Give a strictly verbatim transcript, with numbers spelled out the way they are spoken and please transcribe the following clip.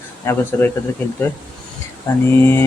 आपण सर्व एकत्र खेळतो आहे आणि.